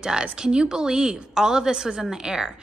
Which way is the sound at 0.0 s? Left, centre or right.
Centre.